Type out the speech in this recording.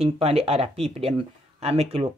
Thing pon di other people dem and mek it look.